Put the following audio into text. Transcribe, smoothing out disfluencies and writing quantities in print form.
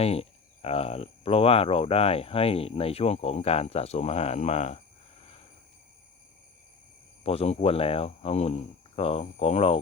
เพราะว่าเราได้ให้ในช่วงของการสะสมอาหารมา พอสมควรแล้วองุ่น ของเรา